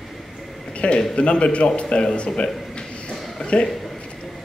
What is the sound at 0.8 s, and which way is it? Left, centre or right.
A man's voice, left.